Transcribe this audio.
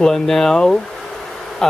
Flanelle.